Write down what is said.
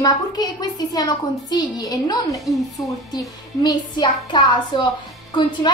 Ma purché questi siano consigli e non insulti messi a caso. Continuare.